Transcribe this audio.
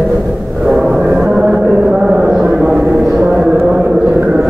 3番線は発車します。